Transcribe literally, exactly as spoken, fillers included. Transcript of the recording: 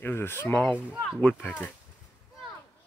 It was a small woodpecker.